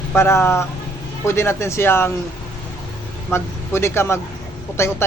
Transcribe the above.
Para pwede natin siyang pwede ka mag utay-utay.